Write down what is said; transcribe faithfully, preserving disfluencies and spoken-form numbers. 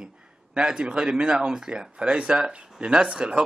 نأتي بخير منها أو مثلها، فليس لنسخ الحكم.